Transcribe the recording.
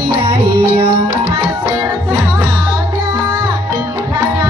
Iya. Pasir.